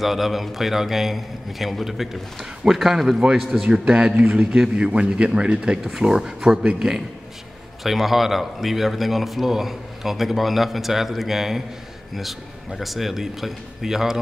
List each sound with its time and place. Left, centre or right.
0.0 s a man's voice: centre
3.8 s a man's voice: right
5.9 s speech: centre
7.8 s a man's voice: centre